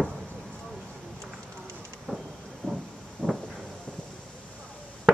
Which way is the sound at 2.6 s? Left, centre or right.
Centre.